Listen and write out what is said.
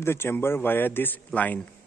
The chamber via this line.